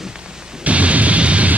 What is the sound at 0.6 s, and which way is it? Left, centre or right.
Music, right.